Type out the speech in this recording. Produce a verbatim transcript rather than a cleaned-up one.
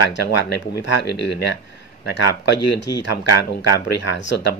ต่างจังหวัดในภูมิภาคอื่นๆเนี่ยนะครับก็ยื่นที่ทำการองค์การบริหารส่วนตำ